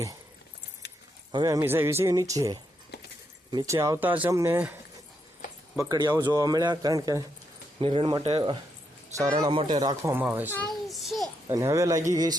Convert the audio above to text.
હવે અમે જઈએ છીએ નીચે. નીચે આવતા જ અમને બકડિયાઓ જોવા મળ્યા, કારણ કે નિરણ માટે, સારણા માટે રાખવામાં આવે છે. અને હવે લાગી ગઈ.